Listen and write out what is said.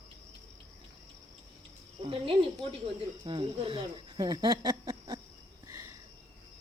உடனே நீ போட்டிக்கு வந்துரு, எங்க இருந்தாலும்.